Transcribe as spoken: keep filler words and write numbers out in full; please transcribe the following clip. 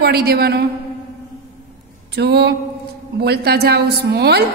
પાડી દેવાનો. જુઓ, બોલતા જાઓ, સ્મોલ.